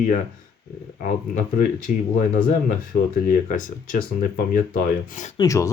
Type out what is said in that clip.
А от, чи була іноземна філателія якась, чесно, не пам'ятаю. Ну нічого.